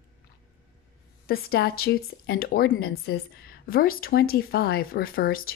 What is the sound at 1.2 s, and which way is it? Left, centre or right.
Speech, left.